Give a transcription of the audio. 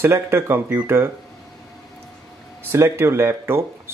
Select a computer, select your laptop.